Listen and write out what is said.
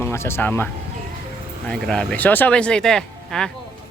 Mga sasama. Ay, grabe. So, sa Wednesday, te, ha?